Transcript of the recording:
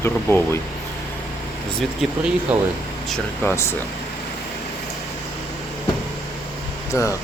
Турбовий. Звідки приїхали? Черкаси. Так.